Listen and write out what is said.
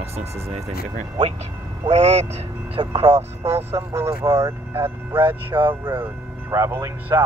Sense is anything different. Wait. Wait to cross Folsom Boulevard at Bradshaw Road. Traveling south.